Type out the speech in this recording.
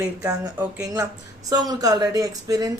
இருக்காங்க, ஓகேங்களா? ஸோ உங்களுக்கு ஆல்ரெடி எக்ஸ்பீரியன்ஸ்.